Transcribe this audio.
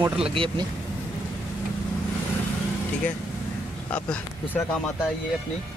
Motor लग गई अपनी, ठीक है। अब दूसरा काम आता है ये अपनी।